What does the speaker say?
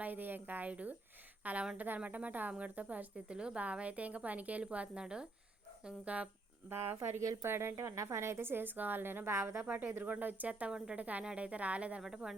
ఇది ఇంకా ఆయుడు అలా ఉంటుంది అనమాట మా టామ్గడితో పరిస్థితులు. బావ అయితే ఇంకా పనికి వెళ్ళిపోతున్నాడు. ఇంకా బావ పనికి వెళ్ళిపోయాడంటే ఉన్న పని అయితే చేసుకోవాలి నేను. బావతో పాటు ఎదురుగుండా వచ్చేస్తా ఉంటాడు కానీ ఆడైతే రాలేదనమాట.